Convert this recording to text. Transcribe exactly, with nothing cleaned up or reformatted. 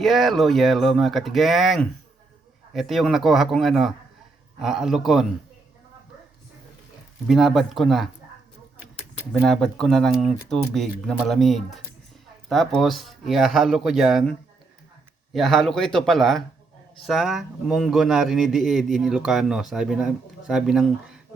Yellow, yellow mga katigeng. Ito yung nakuha kong ano, uh, alukon. Binabad ko na. Binabad ko na ng tubig na malamig. Tapos, ihahalo ko dyan. Ihahalo ko ito pala sa munggo na rinidiid in Ilocano. Sabi na, sabi ng